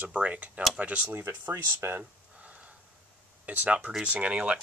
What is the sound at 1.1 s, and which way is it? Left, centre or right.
Speech, right.